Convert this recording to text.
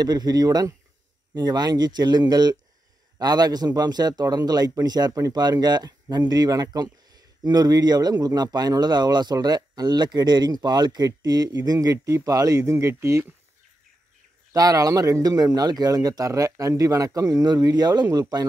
பேர் ஃப்ரீயுடன் நீங்கள் வாங்கி செல்லுங்கள். ராதாகிருஷ்ணன் ஃபார்ம்ஸை தொடர்ந்து லைக் பண்ணி ஷேர் பண்ணி பாருங்கள். நன்றி, வணக்கம். இன்னொரு வீடியோவில் உங்களுக்கு நான் பயனுள்ள தகவலாக சொல்கிறேன். நல்ல கெடேரிங் பால் கெட்டி, இதுவும் கெட்டி, பால் இதுவும் கெட்டி, தாராளமாக ரெண்டும் வேணும்னாலும் கேளுங்க, தர்றேன். நன்றி, வணக்கம். இன்னொரு வீடியோவில் உங்களுக்கு பயனுள்ள.